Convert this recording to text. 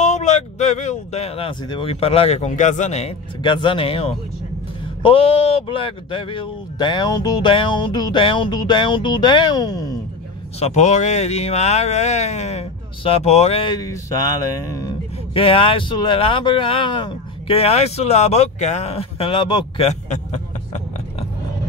Black Devil Down. Anzi, devo riparlare con Gazzaneo. Oh, Black Devil Down, do down, do down, do down, do down. Sapore di mare, sapore di sale, che hai sulle labbra, che hai sulla bocca, la bocca.